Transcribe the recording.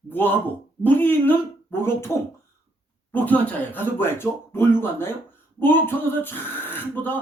뭐하고 물이 있는 목욕통, 목욕탕에 가서 뭐 했죠? 몰고 갔나요? 목욕탕에서 전부 다.